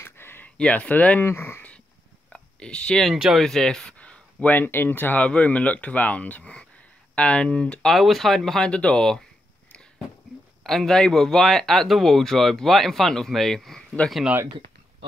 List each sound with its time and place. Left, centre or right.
0.0 s a sound: left
0.7 s speech: left
1.2 s speech: left
2.2 s a sound: centre
3.1 s speech: centre
3.3 s speech: centre
4.4 s speech: left
5.2 s speech: left
7.9 s speech: centre
8.6 s speech: centre
10.6 s speech: centre